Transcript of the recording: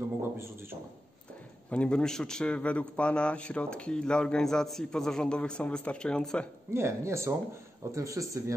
Mogła być rozliczona. Panie burmistrzu, czy według Pana środki dla organizacji pozarządowych są wystarczające? Nie, nie są. O tym wszyscy wiemy.